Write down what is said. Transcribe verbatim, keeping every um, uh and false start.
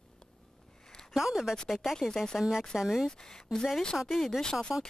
Lors de votre spectacle Les Insomniaques s'amusent, vous avez chanté les deux chansons.